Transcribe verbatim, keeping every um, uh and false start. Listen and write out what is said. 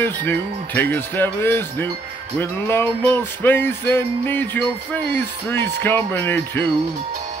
Is new, take a step is new, with love more space and needs your face, three's company too.